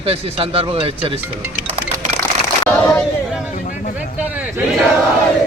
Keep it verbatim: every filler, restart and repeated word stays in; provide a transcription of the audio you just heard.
చెప్పేసి ఈ సందర్భంగా హెచ్చరిస్తున్నాం. వెంటనే.